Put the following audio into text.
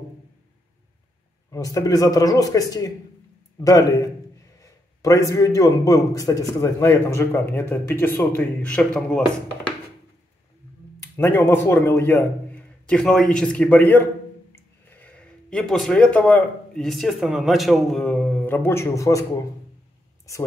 Стабилизатор жесткости. Далее произведен был, кстати сказать, на этом же камне, это 500-й Шептон Гласс. На нем оформил я технологический барьер. И после этого, естественно, начал рабочую фаску.